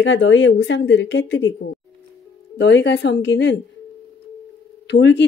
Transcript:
내가 너희의 우상들을 깨뜨리고 너희가 섬기는 돌기.